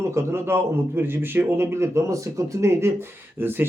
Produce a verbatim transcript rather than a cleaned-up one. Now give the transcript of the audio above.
Adına daha umut verici bir şey olabilirdi ama sıkıntı neydi? Seçim